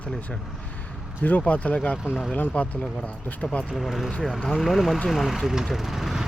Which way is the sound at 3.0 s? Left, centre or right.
Left.